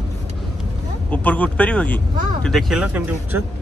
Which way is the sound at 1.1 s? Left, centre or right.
Centre.